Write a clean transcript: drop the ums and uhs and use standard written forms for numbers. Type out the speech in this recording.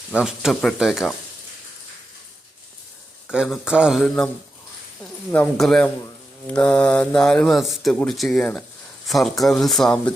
നഷ്ടപ്പെട്ടേക്കാം. കാരണം നമുക്കറിയാം, 4 മാസത്തെ കുടിശ്ശികയാണ് സർക്കാർ. സാമ്പത്തിക.